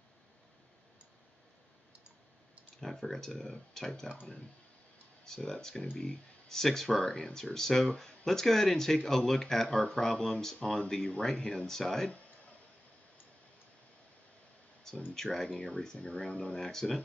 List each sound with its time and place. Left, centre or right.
2.8 s speech: centre
5.2 s speech: centre
7.5 s speech: centre
10.9 s speech: left
15.1 s speech: centre